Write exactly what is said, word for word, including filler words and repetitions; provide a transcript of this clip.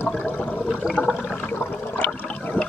(no speech)